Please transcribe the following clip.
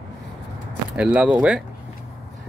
El lado B.